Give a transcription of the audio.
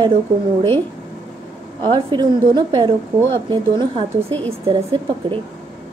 पैरों को मोड़ें और फिर उन दोनों पैरों को अपने दोनों हाथों से इस तरह से पकड़ें।